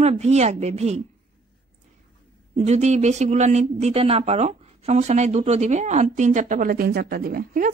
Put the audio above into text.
V আঁকবে, V. যদি বেশিগুলো দিতে না পারো সমস্যা নাই, দুটো দিবে, আর তিন চারটা পারলে তিন চারটা দিবে, ঠিক আছে।